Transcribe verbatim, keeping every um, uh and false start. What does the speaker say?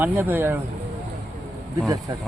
ಮೊನ್ನೆ ಬಿದ್ದ ಸರ್.